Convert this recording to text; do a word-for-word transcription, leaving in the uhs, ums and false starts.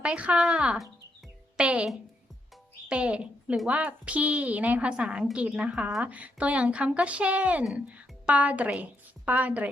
ไปค่ะ P P หรือว่า P ในภาษาอังกฤษนะคะ ตัวอย่างคำก็เช่น padre padre.